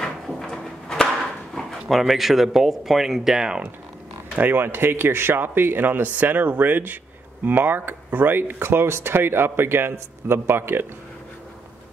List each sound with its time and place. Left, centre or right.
0.3 s a sound: centre
1.9 s speech: centre
4.4 s speech: right